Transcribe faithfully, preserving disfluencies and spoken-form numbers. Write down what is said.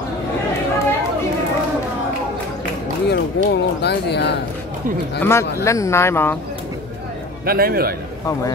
ဒီတော့ကိုတော့တိုင်းစရာ အမလက်နိုင်ပါ လက်နိုင်မြေလိုက်လား ဟုတ်မယ်။